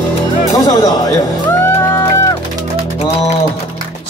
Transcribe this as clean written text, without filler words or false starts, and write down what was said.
감사합니다. 예.